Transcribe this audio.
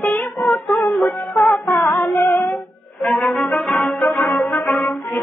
हूँ तू मुझको पाले।